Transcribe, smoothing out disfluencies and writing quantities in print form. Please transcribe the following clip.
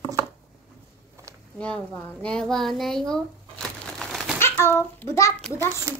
Ne var ne var ne yok. Uh-oh, bu da şu.